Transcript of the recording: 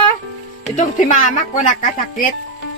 Itong si mama ko nakasakit.